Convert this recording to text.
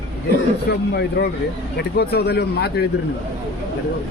ಇದ್ರೊಳಗೆ ರೀ ಘಟಿಕೋತ್ಸವದಲ್ಲಿ ಒಂದು ಮಾತು ಹೇಳಿದ್ರಿ ನೀವು.